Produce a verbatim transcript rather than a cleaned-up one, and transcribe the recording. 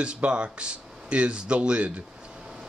This box is the lid.